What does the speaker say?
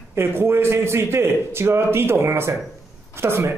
公平性について違いあっていいとは思いません。2つ目。